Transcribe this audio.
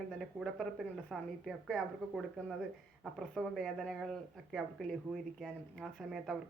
തൻ്റെ കൂടപ്പിറപ്പുകളുടെ സാമീപ്യമൊക്കെ അവർക്ക് കൊടുക്കുന്നത് ആ പ്രസവ വേദനകൾ ഒക്കെ അവർക്ക് ലഘൂകരിക്കാനും ആ സമയത്ത് അവർക്ക്.